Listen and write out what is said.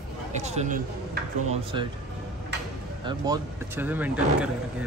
External from outside. यार बहुत अच्छे से मेंटेन कर रखे।